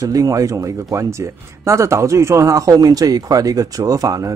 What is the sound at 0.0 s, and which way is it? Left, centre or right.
Speech, right.